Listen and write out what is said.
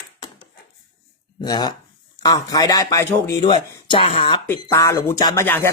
นะฮะ อ่ะใครได้ไปโชคดีด้วย จะหาปิดตาหลวงปู่จันทร์มายางแท้